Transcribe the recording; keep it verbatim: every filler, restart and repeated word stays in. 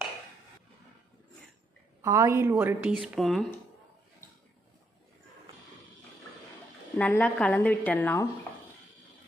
Oil ஒரு teaspoon. நல்லா கலந்து விட்டுடலாம்.